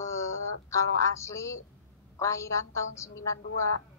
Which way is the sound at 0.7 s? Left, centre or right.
Left.